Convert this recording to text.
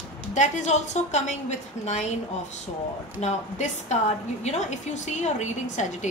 That is also coming with Nine of Swords. Now this card, you know, if you see your reading, Sagittarius,